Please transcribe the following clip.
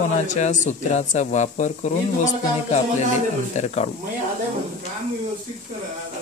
कोनाच्या सूत्राचा वापर करून वस्तूने कापलेले अंतर काढू. काम व्यवस्थित करा.